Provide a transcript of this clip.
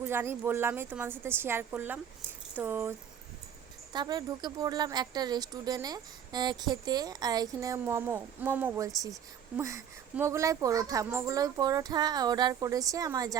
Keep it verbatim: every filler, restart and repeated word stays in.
জানি বললামই, তোমাদের সাথে শেয়ার করলাম। তো তারপরে ঢুকে পড়লাম একটা রেস্টুরেন্টে খেতে। এখানে মোমো, মোমো বলছি, মোগলাই পরোটা, মোগলাই পরোটা অর্ডার করেছে আমার।